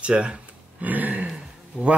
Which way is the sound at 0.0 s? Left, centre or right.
Centre.